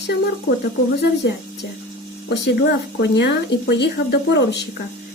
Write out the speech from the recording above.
Марко такого завзяття. Осідлав коня і поїхав до поромщика.